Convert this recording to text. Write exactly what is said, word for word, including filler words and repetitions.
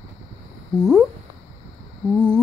Whoop.